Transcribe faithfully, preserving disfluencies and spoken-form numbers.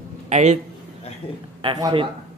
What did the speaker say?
Ait Muat, Pak.